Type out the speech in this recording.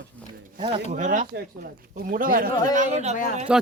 হ্যাঁ, ও মোটা। চল।